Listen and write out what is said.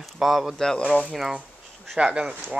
Bought with that little, you know, shotgun that's